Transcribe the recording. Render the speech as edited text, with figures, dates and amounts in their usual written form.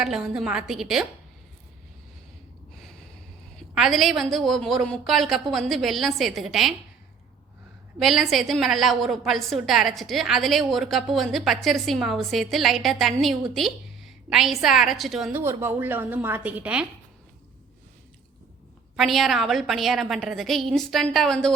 வந்து மாற்றிக்கிட்டு அதிலே வந்து ஒரு 3/4 கப்பு வந்து வெல்லம் சேர்த்துக்கிட்டேன். வெல்லம் சேர்த்து நல்லா ஒரு பல்ஸ் விட்டு அரைச்சிட்டு அதிலே ஒரு கப்பு வந்து பச்சரிசி மாவு சேர்த்து லைட்டாக தண்ணி ஊற்றி நைஸாக அரைச்சிட்டு வந்து ஒரு பவுலில் வந்து மாற்றிக்கிட்டேன். பணியாரம், அவல் பணியாரம் பண்ணுறதுக்கு இன்ஸ்டண்ட்டாக வந்து.